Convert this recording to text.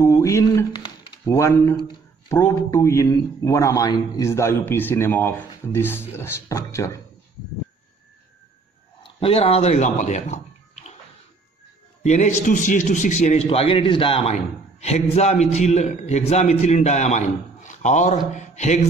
2 in 1 prop 2 in 1 amine is the IUPAC name of this structure. Now here another example here now. NH2 CH2 6 NH2, again it is diamine, hexamethylene diamine or